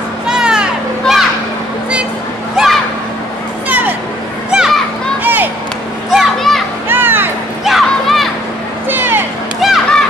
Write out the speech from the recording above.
5, 6, 7, 8, 9, 10.